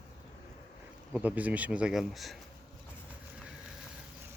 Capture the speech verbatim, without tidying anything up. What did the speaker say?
Bu da bizim işimize gelmez.